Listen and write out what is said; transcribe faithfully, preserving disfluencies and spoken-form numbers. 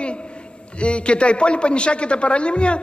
Και τα υπόλοιπα νησιά και τα παραλίμνια.